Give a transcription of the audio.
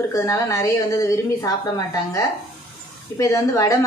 இருக்கிறதுனால நிறைய வந்து அதை விரும்பி சாப்பிட மாட்டாங்க. இப்போ இதை வந்து வடை.